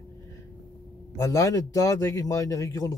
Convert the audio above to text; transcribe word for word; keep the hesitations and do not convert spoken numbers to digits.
Alleine da, denke ich mal, in der Region.